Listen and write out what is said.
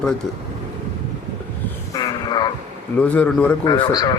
అవుతుంది. అవును. లూజ్గా 2 వరకు వస్తుంది. ఒకసారి.